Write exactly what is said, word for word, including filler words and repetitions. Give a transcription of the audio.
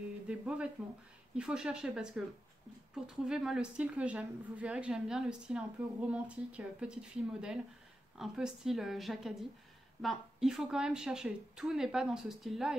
Des beaux vêtements. Il faut chercher parce que pour trouver moi le style que j'aime, vous verrez que j'aime bien le style un peu romantique, petite fille modèle, un peu style Jacadi. Ben, il faut quand même chercher. Tout n'est pas dans ce style-là.